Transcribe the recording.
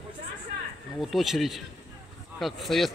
Вот очередь, как в советском.